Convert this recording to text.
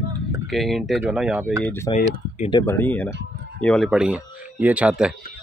कि ईंटें जो है ना यहाँ पे, ये जिस तरह ये ईंटें भरी हैं ना, ये वाली पड़ी हैं, ये छत है।